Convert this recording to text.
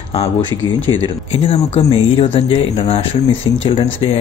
ആഘോഷിക്കുകയും ചെയ്തിരുന്നു. ഇനി നമുക്ക് May 25 international missing children's day.